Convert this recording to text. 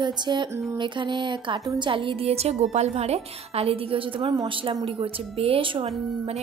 হচ্ছে এখানে কার্টুন চালিয়ে দিয়েছে গোপাল ভাঁড়ে, আর এদিকে হচ্ছে তোমার মশলা মুড়ি করছে। বেশ মানে।